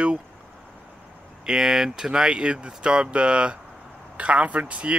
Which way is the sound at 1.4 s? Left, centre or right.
Centre.